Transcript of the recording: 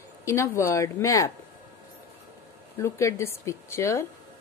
in a word map. Look at this picture.